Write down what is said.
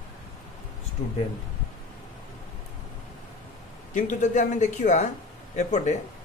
Student. କିନ୍ତୁ ଯଦି ଆମେ ଦେଖିବା ଏପଟେ।